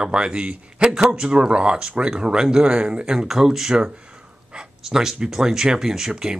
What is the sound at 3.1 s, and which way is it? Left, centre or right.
Speech, centre.